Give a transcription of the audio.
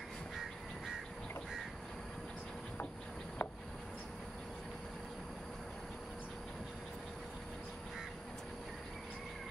(no speech)